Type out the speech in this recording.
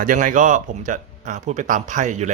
ยังไงก็ผมจะพูดไปตามไพ่อยู่แล้ว